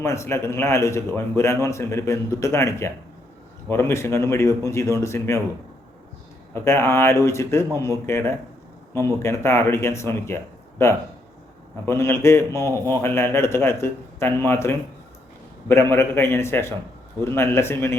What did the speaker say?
മനസ്സിലാക്കുക. നിങ്ങൾ ആലോചിക്കുക, എമ്പുരാന്ന് പറഞ്ഞ സിനിമയിൽ ഇപ്പോൾ എന്തിട്ട് കാണിക്കുക, കുറേ മിഷൻ കണ്ടും വെടിവെപ്പും ചെയ്തുകൊണ്ട് സിനിമയാവും. ഒക്കെ ആലോചിച്ചിട്ട് മമ്മൂക്കേനെ താറടിക്കാൻ ശ്രമിക്കുക കേട്ടോ. അപ്പോൾ നിങ്ങൾക്ക് മോഹൻലാലിന്റെ അടുത്ത കാലത്ത് തന്മാത്രയും ഭ്രമരമൊക്കെ കഴിഞ്ഞതിന് ശേഷം ഒരു നല്ല സിനിമ.